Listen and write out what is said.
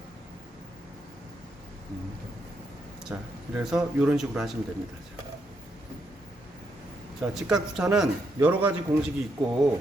자, 그래서 이런 식으로 하시면 됩니다. 자, 직각주차는 여러 가지 공식이 있고.